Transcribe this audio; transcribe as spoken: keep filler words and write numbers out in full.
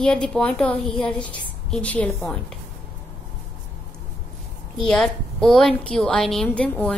Here the point of here is initial point. Here O and Q, I named them O.